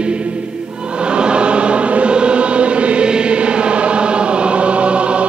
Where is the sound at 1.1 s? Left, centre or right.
Right.